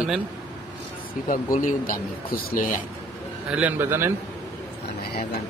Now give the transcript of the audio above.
জানেন? সিপা গলি উদ্দা আমি খুঁজলে I. Alien ভাই জানেন? আমি হ্যাঁ জানি।